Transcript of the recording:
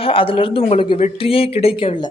அதிலிருந்து உங்களுக்கு வெற்றியே கிடைக்கவில்லை.